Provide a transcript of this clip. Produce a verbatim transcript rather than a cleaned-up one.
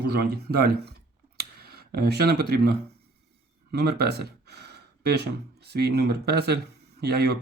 В urządzie. Далі. Е, Що нам потрібно? Номер PESEL. Пишемо свій номер PESEL. Я його.